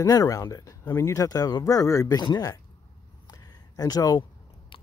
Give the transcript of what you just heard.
A net around it. I mean, you'd have to have a very, very big net. And so